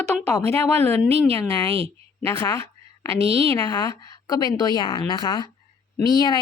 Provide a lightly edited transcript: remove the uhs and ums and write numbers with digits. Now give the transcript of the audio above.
ต้องตอบให้ได้ว่า learning ยังไงนะคะอันนี้นะคะก็เป็นตัวอย่างนะคะ มีอะไร